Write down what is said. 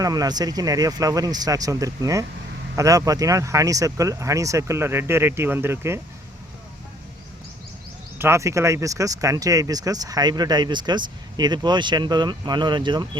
நம்ம நர்சரிக்கு நிறைய flowering stocks வந்திருக்குங்க. அதாவது பார்த்தீங்கன்னா ஹனி சர்க்கிளில் ரெட் வெரைட்டி வந்திருக்கு. Tropical hibiscus, country hibiscus, hybrid hibiscus, இது போக செண்பகம், மனோரஞ்சிதம்.